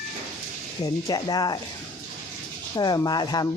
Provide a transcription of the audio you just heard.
เห็นจะได้ มาทำ